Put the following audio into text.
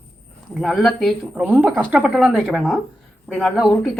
நல்லா தேய்ச்சி, ரொம்ப கஷ்டப்பட்டுலாம் தேய்க்க வேணாம். இப்படி நல்லா உருட்டி.